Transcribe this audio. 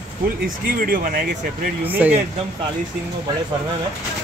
Full इसकी video बनाएंगे separate, unique है एकदम, काली सिंह में बड़े फर्मे में।